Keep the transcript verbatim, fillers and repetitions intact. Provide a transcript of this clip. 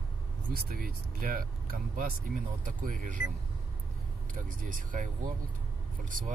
Выставить для CAN bus именно вот такой режим, как здесь Hi World, Volkswagen.